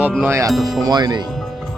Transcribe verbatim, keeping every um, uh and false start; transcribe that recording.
নয়, এত সময় নেই।